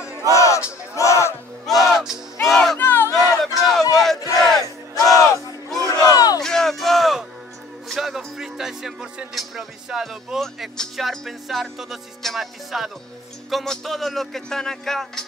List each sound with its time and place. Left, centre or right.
0.3 s crowd: left
1.7 s music: centre
2.8 s crowd: left
3.2 s a sound: centre
4.4 s battle cry: centre
5.0 s music: left
5.9 s battle cry: left
6.4 s a sound: centre
7.9 s music: centre
8.4 s speech: centre
9.3 s music: centre